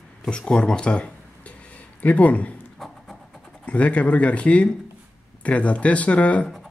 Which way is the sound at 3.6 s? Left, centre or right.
Left.